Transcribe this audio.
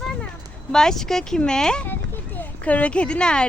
Başka kime? Kara kedi. Kara kedi nerede?